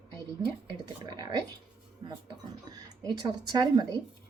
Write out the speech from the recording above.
അരിഞ്ഞ് എടുത്തിട്ട് വരാവേ. മൊത്തം ഈ ചതച്ചാലും മതി.